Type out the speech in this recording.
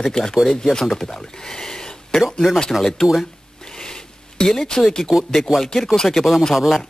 Que las coherencias son respetables. Pero no es más que una lectura. Y el hecho de que de cualquier cosa que podamos hablar.